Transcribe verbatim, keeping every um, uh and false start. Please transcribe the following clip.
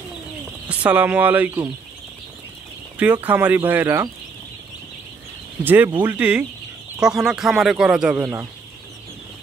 আসসালামু আলাইকুম প্রিয় খামারি ভাইয়েরা, যে ভুলটি কখনো খামারে করা যাবে না।